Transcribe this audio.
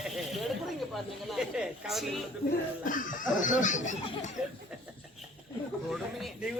எடுக்கிறீங்க பாத்தீங்களா? கொடுமையே.